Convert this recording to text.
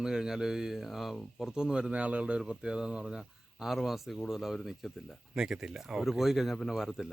വന്നു കഴിഞ്ഞാൽ ഈ പുറത്തുനിന്ന് വരുന്ന ആളുകളുടെ ഒരു പ്രത്യേകത എന്ന് പറഞ്ഞാൽ 6 മാസത്തിൽ കൂടുതൽ അവർ നിൽക്കത്തില്ല. നിൽക്കത്തില്ല. അവർ പോയി കഴിഞ്ഞാൽ പിന്നെ വരത്തില്ല.